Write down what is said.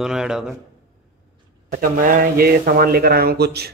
दोनों ऐड हो गए। अच्छा, मैं ये सामान लेकर आया हूँ कुछ।